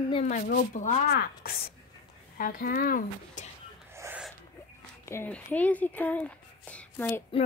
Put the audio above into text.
In my Roblox account. And here's my.